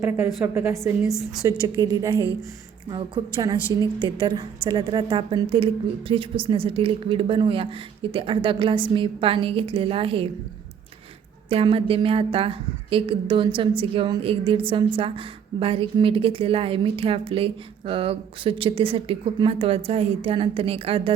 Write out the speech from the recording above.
प्रकारे सॉफ्ट घासणी स्वच्छ केलेली आहे. खूप छान अशी निघते. तर चला तर आता आपण ते लिक्विड फ्रीज पुसण्यासाठी लिक्विड बनवूया. इथे अर्धा ग्लास मी पाणी घेतलेलं आहे. त्यामध्ये मी आता 1-2 चमचे किंवा 1-1.5 चमचा बारीक मीठ घेतलेला आहे. मीठ हे आपले स्वच्छतेसाठी खूप महत्त्वाचं आहे. त्यानंतर एक अर्धा